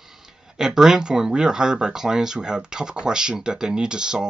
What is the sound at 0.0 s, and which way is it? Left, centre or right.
Speech, centre.